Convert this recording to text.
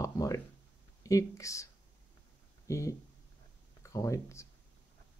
Mal x, I Kreuz.